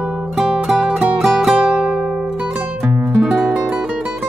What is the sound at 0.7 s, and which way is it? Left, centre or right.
Music, right.